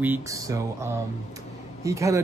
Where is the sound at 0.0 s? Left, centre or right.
Centre.